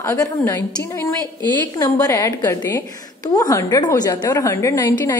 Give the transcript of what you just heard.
अगर हम 99 में एक नंबर ऐड कर दें तो वो 100 हो जाता है और 199।